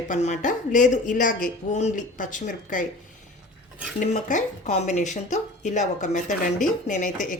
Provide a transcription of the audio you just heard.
అనమాట. లేదు ఇలాగే ఓన్లీ పచ్చిమిరపకాయ నిమ్మకాయ కాంబినేషన్తో ఇలా ఒక మెథడ్ అండి. నేనైతే.